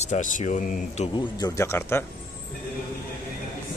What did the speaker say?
Stasiun Tugu Yogyakarta.